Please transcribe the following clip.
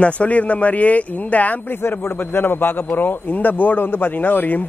நான் சொல்லியிருந்த மாதிரியே இந்த ஆம்பிளிஃபையர் போர்டு பற்றி தான் நம்ம பார்க்க போகிறோம். இந்த போர்டு வந்து பார்த்தீங்கன்னா ஒரு